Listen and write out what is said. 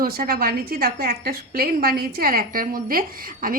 ধোসাটা বানিয়েছি। দেখো একটা প্লেন বানিয়েছি আর একটার মধ্যে আমি